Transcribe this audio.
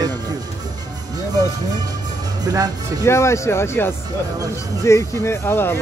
Niye basmıyor? Bülent çekiyor. Yavaş yavaş yaz. Zevkini ala ala.